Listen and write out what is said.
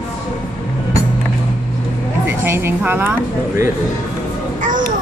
Is it changing colour? Not really.